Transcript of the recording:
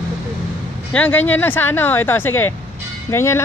Yan, ganyan lang sa ano. Ito, sige. Ganyan lang.